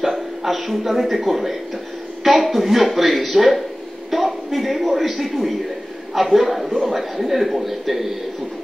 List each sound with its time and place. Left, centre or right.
0.0 s a man's voice: centre